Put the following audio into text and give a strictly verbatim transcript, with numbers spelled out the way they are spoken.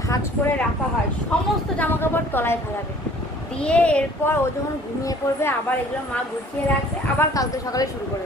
ভাঁজ করে রাখা হয়, সমস্ত জামা কাপড় তলায় ফেলাবে, দিয়ে এরপর ও যখন ঘুমিয়ে পড়বে আবার এগুলো মা গুছিয়ে রাখবে, আবার কালকে সকালে শুরু করবে।